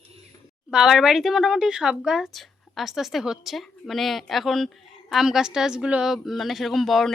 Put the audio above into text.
বাবার বাড়িতে মোটামুটি সব গাছ আস্তে আস্তে হচ্ছে, মানে এখন আম গাছ টাছগুলো মানে সেরকম বড়।